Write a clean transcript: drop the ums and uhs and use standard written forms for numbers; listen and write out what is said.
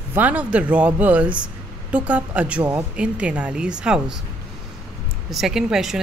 One of the robbers took up a job in Tenali's house. The second question